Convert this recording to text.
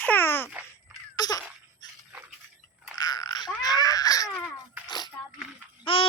Sabi.